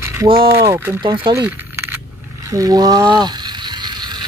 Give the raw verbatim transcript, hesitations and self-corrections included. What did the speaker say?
Wow, kencang sekali. Wow.